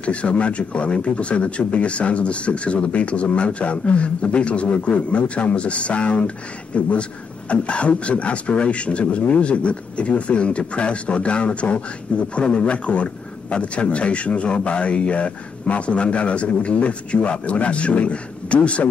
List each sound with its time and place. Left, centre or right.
0.0 s speech: left